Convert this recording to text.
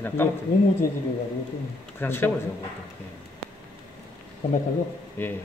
그냥 까맣게. 고무 재질이가지고 좀 그냥 칠해버리세요, 그것도. 예. 건메탈로? 예.